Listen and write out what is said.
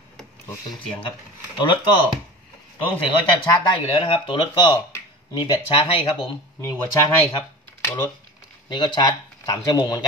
ตัวเครื่องเสียงครับ ตัวรถก็ ตัวเครื่องเสียงก็จะชาร์จได้อยู่แล้วนะครับ ตัวรถก็มีแบตชาร์จให้ครับผมมีหัวชาร์จให้ครับ ตัวรถ นี่ก็ชาร์จ3 ชั่วโมงเหมือนกัน